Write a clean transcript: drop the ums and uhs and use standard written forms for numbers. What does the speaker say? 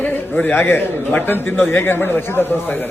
ನೋಡಿ, ಹಾಗೆ ಮಟನ್ ತಿನ್ನೋದು ಹೇಗೆ ಅನ್ಕೊಂಡು ರಕ್ಷಿತಾ ತೋರಿಸ್ತಾ ಇದ್ದಾರೆ.